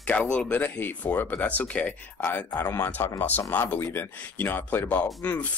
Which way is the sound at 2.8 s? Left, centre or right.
Left.